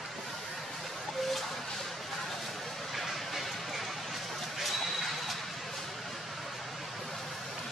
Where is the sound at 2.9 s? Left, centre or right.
Centre.